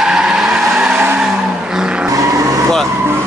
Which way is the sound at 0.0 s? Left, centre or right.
Centre.